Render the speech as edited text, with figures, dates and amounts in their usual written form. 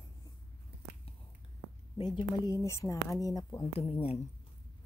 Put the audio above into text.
Medyo malinis na. Kanina po ang dumi niyan.